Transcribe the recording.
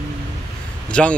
Жаңы.